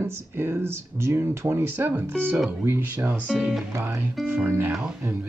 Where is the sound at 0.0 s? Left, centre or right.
Right.